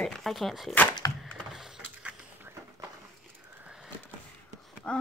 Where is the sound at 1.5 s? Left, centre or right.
Centre.